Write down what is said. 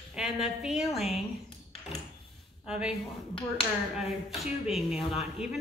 And the feeling of a shoe being nailed on, even